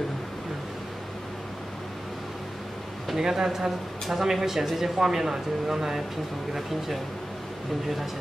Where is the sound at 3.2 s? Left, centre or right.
Centre.